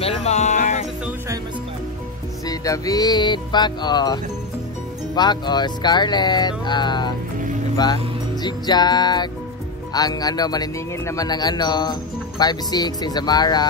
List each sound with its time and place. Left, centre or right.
0.0 s music: left
2.4 s speech: centre